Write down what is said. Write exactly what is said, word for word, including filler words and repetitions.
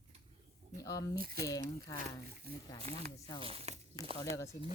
มีออมมีแกงค่ะบรรยากาศย่ามมื้อเช้ากินข้าวแล้วก็สิ